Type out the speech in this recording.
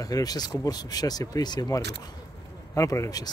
Dacă reușesc să cobor sub 6 pace, e mare lucru. Dar nu prea reușesc.